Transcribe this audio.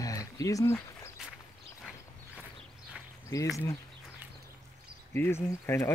Gießen. Gießen. Gießen. Keine